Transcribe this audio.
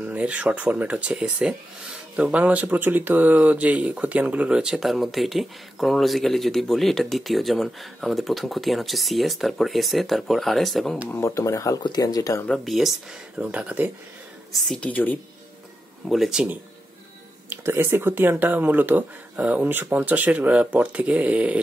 এর short format হচ্ছে SA. তো বাংলাদেশে প্রচলিত যে খতিয়ানগুলো রয়েছে তার মধ্যে এটি ক্রোনোলজিক্যালি যদি বলি এটা দ্বিতীয়। যেমন আমাদের প্রথম খতিয়ান হচ্ছে সিএস, তারপর এসএ, তারপর আরএস এবং বর্তমানে হাল খতিয়ান যেটা আমরা বিএস এবং ঢাকাতে সিটি জরিপ বলে চিনি। তো এসএ খতিয়ানটা মূলত 1950-এর পর থেকে।